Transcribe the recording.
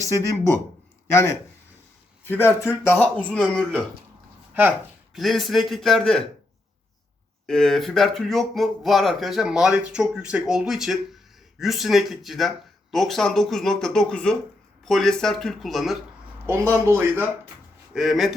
İstediğim bu. Yani fiber tül daha uzun ömürlü. Pileli sinekliklerde fiber tül yok mu? Var arkadaşlar. Maliyeti çok yüksek olduğu için 100 sineklikçiden 99.9'u polyester tül kullanır. Ondan dolayı da